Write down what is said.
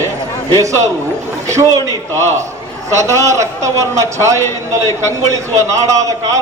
ಹೆಸರು ಶೋಣಿತ. ಸದಾ ರಕ್ತವರ್ಣ ಛಾಯೆಯಿಂದಲೇ ಕಂಗೊಳಿಸುವ ನಾಡಾದ ಕಾರಣ.